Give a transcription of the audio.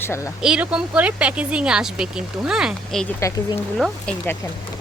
মাশাআল্লাহ। এইরকম করে প্যাকেজিং আসবে কিন্তু, হ্যাঁ, এই যে প্যাকেজিংগুলো, এই যে দেখেন।